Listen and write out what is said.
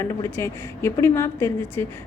கண்டுபிடிச்சேன். எப்படிம்மா தெரிஞ்சிச்சு?